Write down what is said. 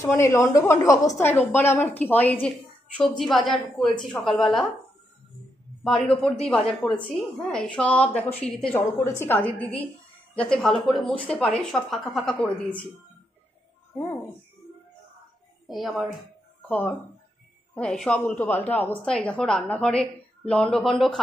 মানে লন্ডভন্ড অবস্থায় রোববার আমার কি হয়, এই যে সবজি বাজার করেছি সকালবেলা, বাড়ির ওপর দিয়ে বাজার করেছি। হ্যাঁ, এই সব দেখো সিঁড়িতে জড়ো করেছি, কাজের দিদি যাতে ভালো করে মুছতে পারে সব ফাঁকা ফাঁকা করে দিয়েছি। হ্যাঁ, এই আমার ঘর। হ্যাঁ, সব উল্টো পাল্টা অবস্থা। এই দেখো রান্নাঘরে লন্ডভন্ড।